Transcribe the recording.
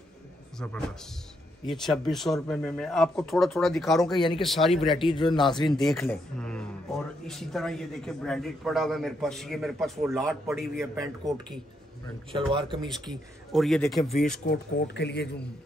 जबरदस्त। ये 2600 रुपये में मैं आपको थोड़ा थोड़ा दिखा रहा हूँ कि यानी कि सारी वैरायटी जो नाजरीन देख लें। और इसी तरह ये देखें, ब्रांडेड पड़ा हुआ है मेरे पास। ये मेरे पास वो लाट पड़ी हुई है पैंट कोट की, शलवार कमीज की। और ये देखें, waste coat, coat के लिए जो।